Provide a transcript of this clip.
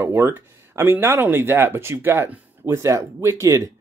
Work. I mean, not only that, but you've got with that wicked